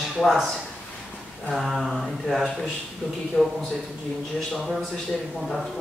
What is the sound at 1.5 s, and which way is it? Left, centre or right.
Mantra, centre.